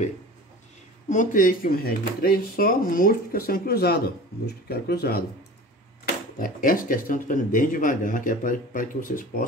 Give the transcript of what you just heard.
Montei aqui uma regra de 3, só multiplicação cruzada, ó, multiplicar cruzado. Tá? Essa questão eu estou fazendo bem devagar, que é para que vocês possam.